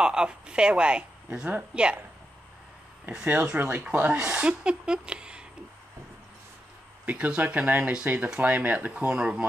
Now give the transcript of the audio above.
Oh, a fair way. Is it? Yeah. It feels really close. Because I can only see the flame out the corner of my